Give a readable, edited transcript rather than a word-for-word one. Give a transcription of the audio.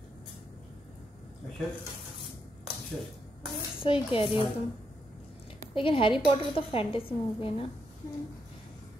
सही कह रही हो तुम, लेकिन हैरी पॉटर तो फैंटेसी मूवी है ना।